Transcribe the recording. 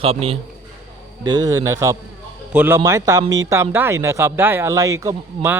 ครับนี่ เด้อนะครับ ผลไม้ตามมีตามได้นะครับ ได้อะไรก็มา